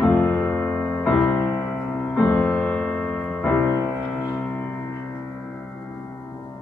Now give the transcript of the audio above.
(no speech)